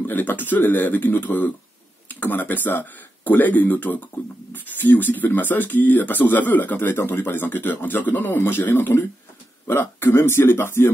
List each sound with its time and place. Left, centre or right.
0.0 s speech: left